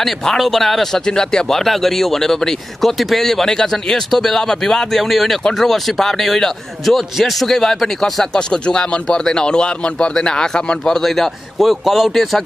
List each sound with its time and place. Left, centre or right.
0.0 s a man's voice: centre
1.6 s a man's voice: centre
4.9 s a man's voice: centre
8.4 s a man's voice: left; by 12.4 s centre